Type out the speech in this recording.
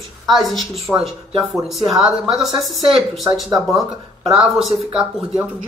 As inscrições já foram encerradas, mas acesse sempre o site da banca para você ficar por dentro de